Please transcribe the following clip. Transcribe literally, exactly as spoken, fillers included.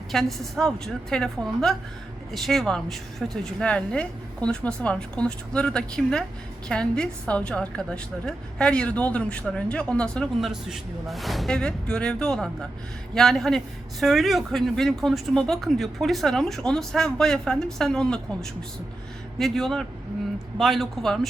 Kendisi savcı, telefonunda şey varmış, FETÖ'cülerle konuşması varmış. Konuştukları da kimler? Kendi savcı arkadaşları. Her yeri doldurmuşlar önce, ondan sonra bunları suçluyorlar. Evet, görevde olanlar. Yani hani söylüyor, hani benim konuştuğuma bakın diyor. Polis aramış onu, sen vay efendim sen onunla konuşmuşsun. Ne diyorlar? Hmm, ByLock'u varmış.